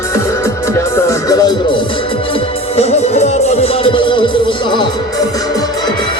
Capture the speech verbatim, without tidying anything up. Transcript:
ಖ್ಯಾತ ಕಲಾವಿದರು, ಸಹಸ್ರಾರು ಅಭಿಮಾನಿ ಬಳಗ ಹೊಂದಿರುವಂತಹ.